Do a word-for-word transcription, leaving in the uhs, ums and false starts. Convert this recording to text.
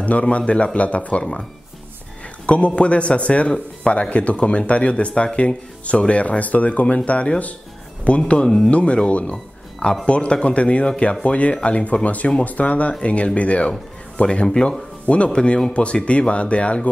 Normas de la plataforma. ¿Cómo puedes hacer para que tus comentarios destaquen sobre el resto de comentarios? Punto número uno. Aporta contenido que apoye a la información mostrada en el video. Por ejemplo, una opinión positiva de algo.